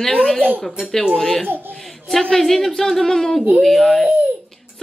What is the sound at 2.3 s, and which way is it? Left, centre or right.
Speech, centre.